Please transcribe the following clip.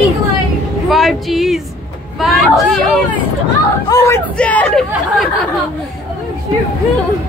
5 G's. 5 G's. Oh, it's dead. Oh, shoot.